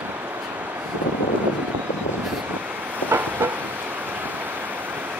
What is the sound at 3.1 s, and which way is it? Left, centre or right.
Train, right.